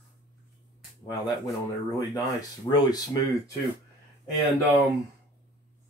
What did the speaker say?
Wow, that went on there really nice, really smooth too. And